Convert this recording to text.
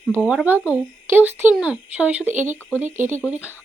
বর বাবু কেউ স্থির নয়, সবাই শুধু এদিক ওদিক এদিক ওদিক।